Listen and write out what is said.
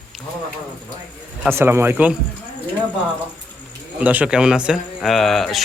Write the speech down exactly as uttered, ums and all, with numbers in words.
আসসালামু আলাইকুম দর্শক, কেমন আছেন? আহ,